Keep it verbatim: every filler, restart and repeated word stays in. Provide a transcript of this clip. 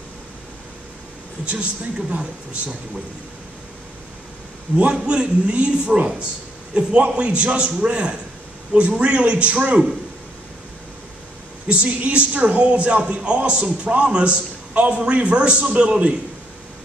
But just think about it for a second with me. What would it mean for us if what we just read was really true? You see, Easter holds out the awesome promise of reversibility.